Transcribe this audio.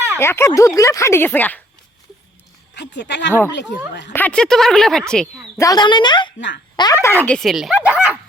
একে দুধ গুলো ফাটে গেছে গা। খাচ্ছে তাহলে আমার গুলো কি হবে? ফাটছে, তোমার গুলো ফাটছে। জাল দাও নাই না? না। তাহলে গেছিলে।